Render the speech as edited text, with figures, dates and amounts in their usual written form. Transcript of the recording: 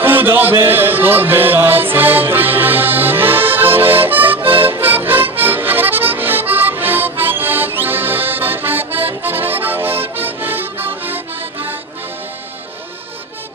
Chudobe odberá dcery.